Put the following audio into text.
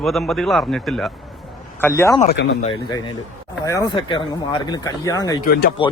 യുവദമ്പതികൾ അറിഞ്ഞിട്ടില്ല. കല്യാണം നടക്കണം എന്തായാലും ചൈനയിൽ. വൈറസ് ഒക്കെ ഇറങ്ങും, ആരെങ്കിലും കല്യാണം കഴിക്കും. എന്റെ.